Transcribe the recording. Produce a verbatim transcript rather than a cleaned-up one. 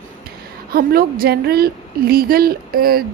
हम लोग general legal.